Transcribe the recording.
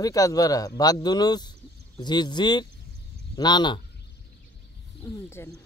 কাজবারা, বাগদুনুস, ঝিরঝির, নানা।